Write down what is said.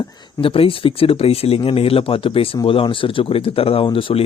இந்த price fixed price இல்லைங்க. நேரில் பார்த்து பேசும்போது அனுசரித்து குறைத்து தரதாக வந்து சொல்லி.